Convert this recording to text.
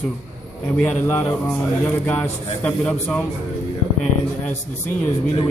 And we had a lot of younger guys step it up some. And as the seniors, we knew.